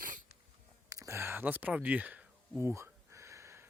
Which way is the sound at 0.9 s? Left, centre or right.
Right.